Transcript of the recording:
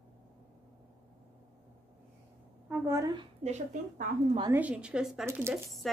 Agora, deixa eu tentar arrumar, né, gente? Que eu espero que dê certo.